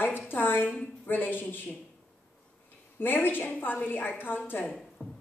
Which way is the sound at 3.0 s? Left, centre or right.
Left.